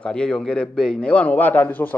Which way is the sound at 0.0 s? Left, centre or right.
Centre.